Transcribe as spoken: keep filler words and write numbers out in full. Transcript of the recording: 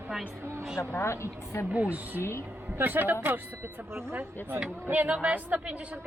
Państwu. Dobra, i cebulki. Proszę, to połóż sobie cebulkę. Ja cebulkę. Nie no, weź sto pięćdziesiąt.